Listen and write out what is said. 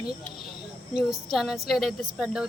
News ఛానల్స్లో ఏదైతే spread.